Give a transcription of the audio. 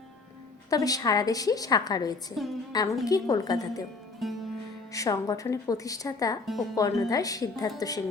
তবে সারা দেশেই শাখা রয়েছে, এমনকি কলকাতাতেও। সংগঠনের প্রতিষ্ঠাতা ও কর্ণধার সিদ্ধার্থ সেন।